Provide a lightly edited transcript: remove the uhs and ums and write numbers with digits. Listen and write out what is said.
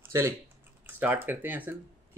चलें स्टार्ट करते हैं हसन।